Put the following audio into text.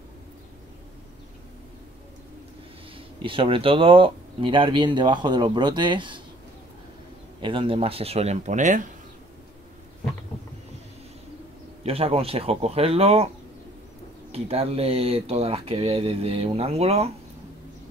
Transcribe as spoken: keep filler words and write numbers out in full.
Y sobre todo mirar bien debajo de los brotes, es donde más se suelen poner. Yo os aconsejo cogerlo, quitarle todas las que veáis desde un ángulo.